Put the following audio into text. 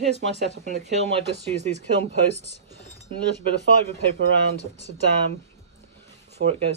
Here's my setup in the kiln. I just use these kiln posts and a little bit of fibre paper around to dam before it goes.